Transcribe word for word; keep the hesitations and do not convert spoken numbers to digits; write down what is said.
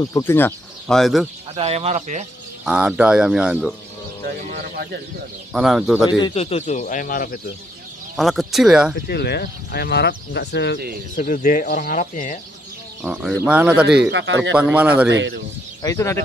Buktinya. Ah, itu. Ada ayam Arab ya? Ada ayamnya itu. Ada ayam Arab aja itu ada. Mana itu tadi? Itu itu itu, itu ayam Arab itu. Malah kecil ya? Kecil ya. Ayam Arab nggak se segede orang Arabnya ya. Oh, mana tadi? Terbang mana tadi? Ah, itu nanti.